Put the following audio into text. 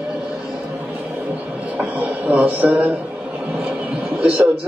You know what I'm saying? It's so.